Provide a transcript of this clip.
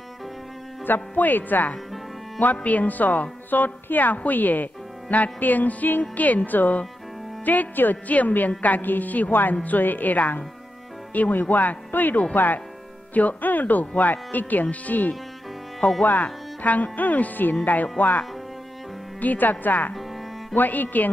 18节，我平素所拆毁的，若重新建造，这就证明家己是犯罪的人。因为我对律法，就向律法已经死，予我通向神来活。20节，我已经。